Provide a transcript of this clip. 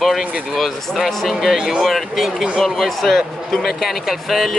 Boring, it was stressing, you were thinking always to mechanical failure.